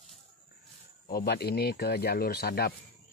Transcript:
Obat ini ke jalur sadap.